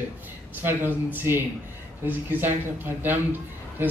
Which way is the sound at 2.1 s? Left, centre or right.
Right.